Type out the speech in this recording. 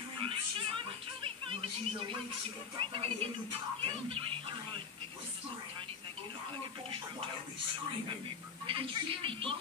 She's awake. Well, she's awake, she can definitely hear you talking. I'm whispering. Now we're both quietly screaming. I can hear both.